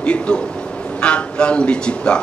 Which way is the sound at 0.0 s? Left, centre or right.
Left.